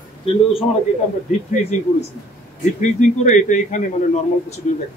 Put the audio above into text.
টেন্ডারের সময় এটা আমরা ডিপ ফ্রিজিং করেছি। ডিপ ফ্রিজিং করে এটা এখানে মানে নর্মাল প্রসিডিউর।